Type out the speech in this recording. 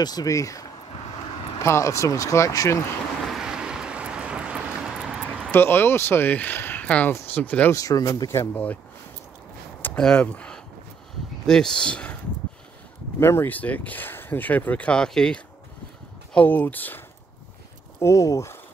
To be part of someone's collection. But I also have something else to remember Ken by. This memory stick in the shape of a car key holds all